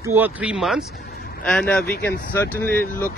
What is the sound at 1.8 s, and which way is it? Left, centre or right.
Speech, left.